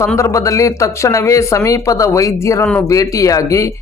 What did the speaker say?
ಸಂದರ್ಭದಲ್ಲಿ ತಕ್ಷಣವೇ ಸಮೀಪದ ವೈದ್ಯರನ್ನು ಭೇಟಿಯಾಗಿ.